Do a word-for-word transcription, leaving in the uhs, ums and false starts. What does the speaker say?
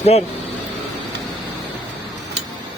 Dur.